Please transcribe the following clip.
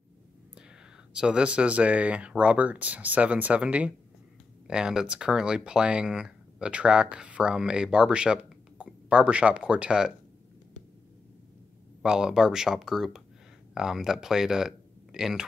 So this is a Roberts 770, and it's currently playing a track from a barbershop quartet, well, a barbershop group that played in